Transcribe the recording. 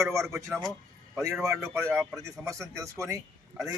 వార్డుకు వచ్చినాము. 17 వార్డులో ప్రతి సమస్యను తెలుసుకొని అదే.